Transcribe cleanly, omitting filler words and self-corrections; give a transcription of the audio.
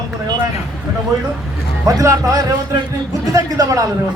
ఎవరైనా పోయిడు బతిలాడతావా రేవంత్ రెడ్డిని? బుద్ధి కింద పడాలి రేవంత్.